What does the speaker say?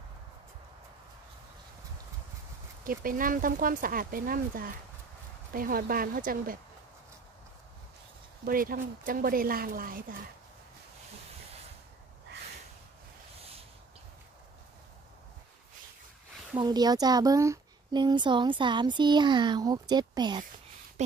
เก็บไปนำ ทำความสะอาดไปนำจ้า ไปฮอดบ้านเฮาจั่งแบบ จั่งบ่ได้ล้างหลายจ้า หม่องเดียวจ้า เบิ่ง หนึ่ง สอง สาม สี่ ห้า หก เจ็ด แปด แป